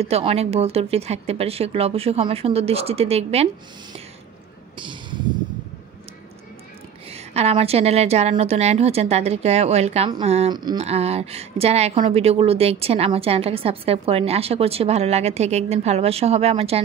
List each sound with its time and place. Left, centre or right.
0.0 s a woman's voice: right
4.7 s a sound: centre
7.1 s a woman's voice: right